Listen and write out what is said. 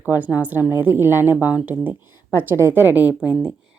అవసరం లేదు, ఇలానే బాగుంటుంది. పచ్చడి అయితే రెడీ అయిపోయింది.